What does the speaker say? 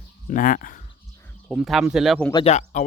นะฮะ ผมทำเสร็จแล้วผมก็จะเอา